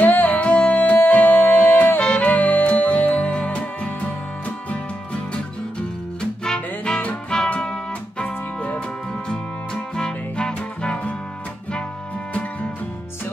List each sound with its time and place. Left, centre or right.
0.0 s music: left
2.0 s music: left